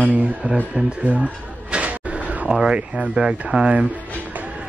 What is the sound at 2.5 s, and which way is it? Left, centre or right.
Speech, centre.